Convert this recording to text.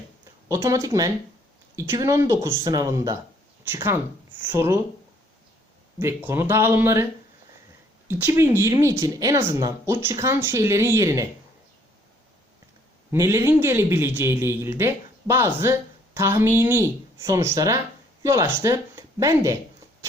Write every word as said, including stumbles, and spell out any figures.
Otomatikmen iki bin on dokuz sınavında çıkan soru ve konu dağılımları iki bin yirmi için en azından o çıkan şeylerin yerine nelerin gelebileceği ile ilgili de bazı tahmini sonuçlara yol açtı. Ben de